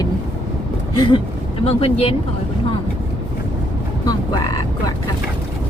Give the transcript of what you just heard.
แล้วเมืองเพิ่นเย็นพอเพิ่นห้อง ห้องกว่ากว่าค่ะ